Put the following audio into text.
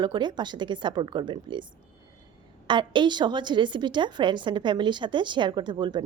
করে পাশে থেকে সাপোর্ট করবেন প্লিজ। আর এই সহজ রেসিপিটা ফ্রেন্ডস অ্যান্ড ফ্যামিলির সাথে শেয়ার করতে ভুলবেন।